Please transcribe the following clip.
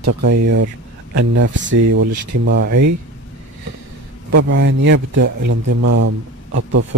التغير النفسي والاجتماعي. طبعا يبدأ الانضمام الطفل.